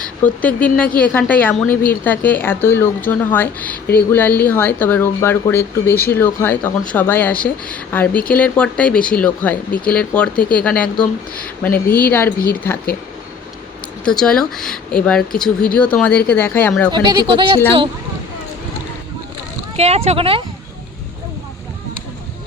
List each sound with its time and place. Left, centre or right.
0.0 s speech: centre
14.0 s speech: centre
16.9 s speech: centre
19.7 s speech: right